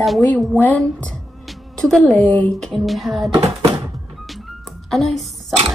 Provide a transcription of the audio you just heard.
We went to the lake and we had a nice summer.